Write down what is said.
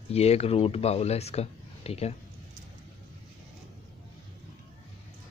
ये एक root bowl है इसका, ठीक है।